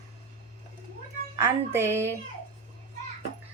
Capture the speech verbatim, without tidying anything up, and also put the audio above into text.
అంతే.